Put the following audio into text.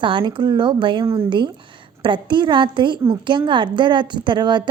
స్థానికుల్లో భయం ఉంది. ప్రతి రాత్రి, ముఖ్యంగా అర్ధరాత్రి తర్వాత.